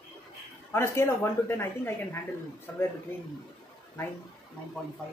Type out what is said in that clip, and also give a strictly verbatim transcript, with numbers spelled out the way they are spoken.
On a scale of one to ten, I think I can handle somewhere between nine, nine point five.